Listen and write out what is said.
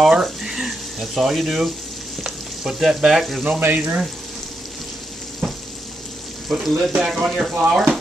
That's all you do. Put that back. There's no measuring. Put the lid back on your flour.